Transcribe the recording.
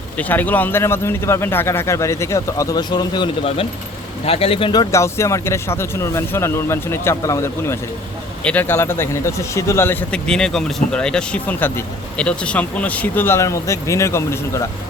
তো এই শাড়িগুলো অনলাইনের মাধ্যমে নিতে পারবেন ঢাকার বাইরে থেকে অথবা শোরুম থেকেও নিতে পারবেন। ঢাকা এলিফেন্ট রোড, গাউসিয়া মার্কেটের সাথে হচ্ছে নূর ম্যানশন, আর নূর ম্যানশনের চারতলা আমাদের পূর্ণিমা শাড়ি। এটার কালারটা দেখেন, এটা হচ্ছে সিঁদুর লালের সাথে গ্রিনের কম্বিনেশন করা। এটা শিফন খাদি, এটা হচ্ছে সম্পূর্ণ সিঁদুর লালের মধ্যে গ্রিনের কম্বিনেশন করা।